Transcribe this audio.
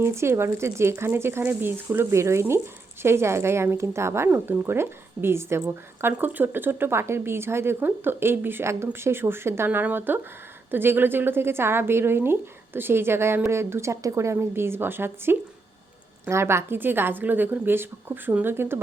নিয়েছি। এবার হচ্ছে যেখানে যেখানে বীজগুলো বেরোয়নি সেই জায়গায় আমি কিন্তু আবার নতুন করে বীজ দেবো, কারণ খুব ছোট্ট ছোট্ট পাটের বীজ হয় দেখুন তো, এই বীজ একদম সেই সর্ষের দানার মতো। তো যেগুলো যেগুলো থেকে চারা বেরোয়নি তো সেই জায়গায় আমি দু চারটে করে আমি বীজ বসাচ্ছি। আর বাকি যে গাছগুলো দেখুন বেশ খুব সুন্দর কিন্তু।